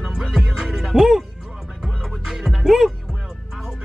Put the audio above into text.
Woo! Woo!